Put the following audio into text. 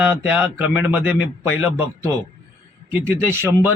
त्या कमेंटमध्ये मी पहिलं बघतो की तिथे 100.